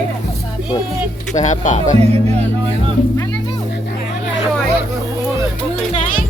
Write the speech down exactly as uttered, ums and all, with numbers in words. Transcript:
ไปหาป่าไป มือไหน